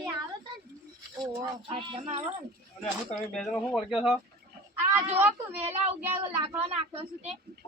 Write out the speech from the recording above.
ઓહો, આટલામાં આવે ને. અને હું તમે બે જણા શું વળગ્યો છો? આ જો કે વેલા ઉગ્યા, લાકડો નાખ્યો છે તે.